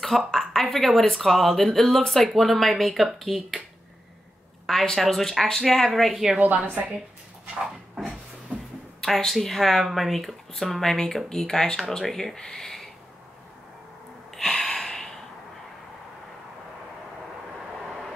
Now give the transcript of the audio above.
I forget what it's called. It looks like one of my Makeup Geek eyeshadows, which actually I have it right here. Hold on a second. I actually have my makeup, some of my Makeup Geek eyeshadows right here.